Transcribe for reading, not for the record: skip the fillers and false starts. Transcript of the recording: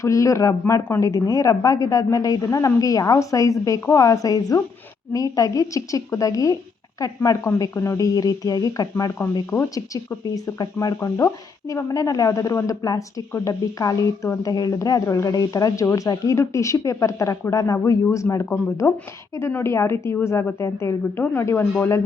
Full rub ಮಾಡ್ಕೊಂಡಿದ್ದೀನಿ. Rub ಆಗಿದ್ದಾದಮೇಲೆ ಇದನ್ನು ನಮಗೆ ಯಾವ ಸೈಜ್ ಬೇಕೋ ಆ ಸೈಜು ನೀಟಾಗಿ ಚಿಕ್ಕ ಚಿಕ್ಕದಾಗಿ ಕಟ್ ಮಾಡ್ಕೊಬೇಕು. ನೋಡಿ, ಈ ರೀತಿಯಾಗಿ ಕಟ್ ಮಾಡ್ಕೊಬೇಕು. ಚಿಕ್ಕ ಚಿಕ್ಕ ಪೀಸು ಕಟ್ ಮಾಡಿಕೊಂಡು ನಿಮ್ಮ ಮನೆಯಲ್ಲಿ ಯಾವುದಾದ್ರೂ ಒಂದು ಪ್ಲಾಸ್ಟಿಕ್ಕು ಡಬ್ಬಿ ಖಾಲಿ ಇತ್ತು ಅಂತ ಹೇಳಿದ್ರೆ ಅದರೊಳಗಡೆ ಈ ಥರ ಜೋಡಿಸಾಕಿ, ಇದು ಟಿಶ್ಯೂ ಪೇಪರ್ ಥರ ಕೂಡ ನಾವು ಯೂಸ್ ಮಾಡ್ಕೊಬೋದು. ಇದು ನೋಡಿ ಯಾವ ರೀತಿ ಯೂಸ್ ಆಗುತ್ತೆ ಅಂತ ಹೇಳ್ಬಿಟ್ಟು ನೋಡಿ, ಒಂದು ಬೌಲಲ್ಲಿ.